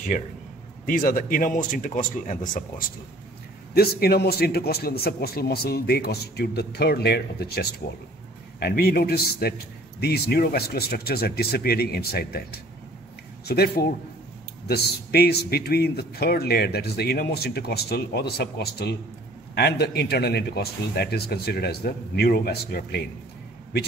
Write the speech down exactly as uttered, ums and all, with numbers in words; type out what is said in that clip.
Here. These are the innermost intercostal and the subcostal. This innermost intercostal and the subcostal muscle, they constitute the third layer of the chest wall. And we notice that these neurovascular structures are disappearing inside that. So therefore, the space between the third layer, that is the innermost intercostal or the subcostal, and the internal intercostal, that is considered as the neurovascular plane, which